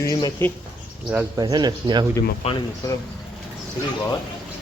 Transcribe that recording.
માંથી રાજભાઈ છે ને ત્યાં સુધીમાં પાણીનું પરબ ભરી આવે.